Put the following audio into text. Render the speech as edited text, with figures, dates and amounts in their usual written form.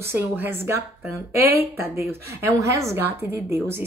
Senhor resgatando. Eita Deus, é um resgate de Deus.